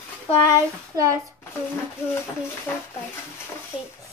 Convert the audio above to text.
5 plus 1, 2, 3, 4, 5, 6.